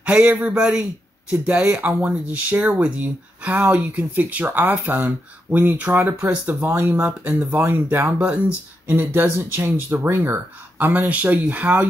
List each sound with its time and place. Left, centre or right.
0.0 s speech: centre